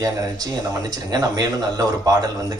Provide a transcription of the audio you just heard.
நினைச்சு என்னை மன்னிச்சிடுங்க. நான் மேலும் நல்ல ஒரு பாடல் வந்து.